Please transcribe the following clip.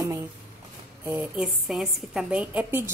Homem Essence, que também é pedido.